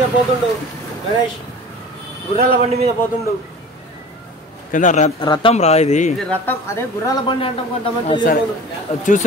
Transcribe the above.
పోతుండు గణేష్, గుర్రాల బండి మీద పోతుండు. కింద రథం రా ఇది. రథం, అదే గుర్రాల బండి అంటాం కొంతమంది. చూసి.